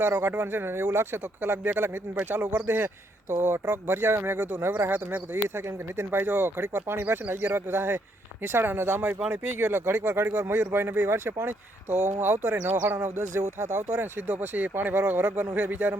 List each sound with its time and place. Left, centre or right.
0.0 s speech: right
5.5 s speech: right